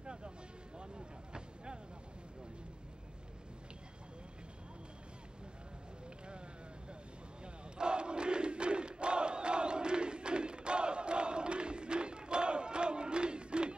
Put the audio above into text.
Komunisti!